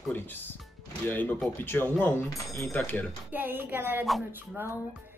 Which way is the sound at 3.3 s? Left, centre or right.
Right.